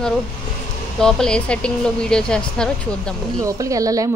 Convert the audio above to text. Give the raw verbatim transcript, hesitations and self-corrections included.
లోపల ఏ సెట్టింగ్లో వీడియో చేస్తున్నారో చూద్దాం. లోపలికి వెళ్ళలేము.